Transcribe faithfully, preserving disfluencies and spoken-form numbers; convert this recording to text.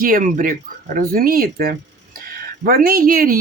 Кембрик, розумієте? Вони є.